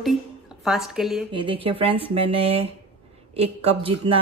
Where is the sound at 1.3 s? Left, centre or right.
Centre.